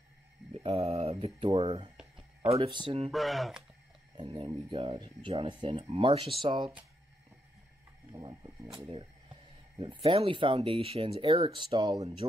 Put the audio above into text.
Victor Arvidsson. And then we got Jonathan Marchessault. I want to put him over there. The Family Foundations, Eric Staal and